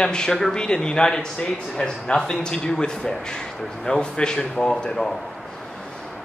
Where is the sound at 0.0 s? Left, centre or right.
Centre.